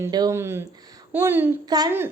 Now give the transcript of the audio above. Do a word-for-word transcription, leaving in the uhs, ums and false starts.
உன் கண்.